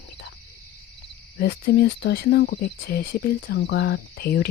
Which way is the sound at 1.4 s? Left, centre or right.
Left.